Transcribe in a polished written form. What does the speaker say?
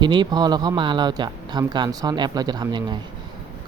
ทีนี้พอเราเข้ามาเราจะทำการซ่อนแอปเราจะทำยังไง